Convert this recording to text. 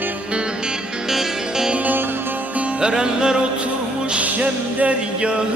Erenler oturmuş şem dergahı.